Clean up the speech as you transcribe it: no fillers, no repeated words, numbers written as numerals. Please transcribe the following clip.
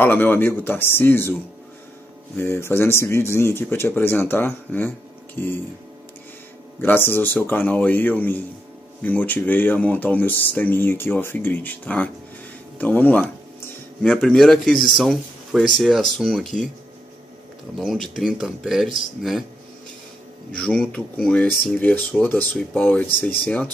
Fala, meu amigo Tarcísio, fazendo esse videozinho aqui para te apresentar, né? Que graças ao seu canal aí eu me motivei a montar o meu sisteminha aqui off-grid, tá? Então vamos lá. Minha primeira aquisição foi esse Easun aqui, tá bom? De 30 amperes, né? Junto com esse inversor da Swipower de 600.